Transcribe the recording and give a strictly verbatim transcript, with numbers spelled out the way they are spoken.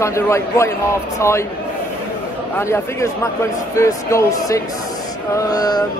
Right, right at half time. And yeah, I think it was Matt Grimes' first goal since um,